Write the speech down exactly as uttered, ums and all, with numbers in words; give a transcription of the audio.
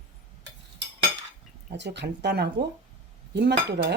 아주 간단하고 입맛 돌아요.